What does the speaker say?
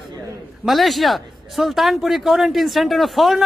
Malaysia. Sultanpuri quarantine centre में foreigner.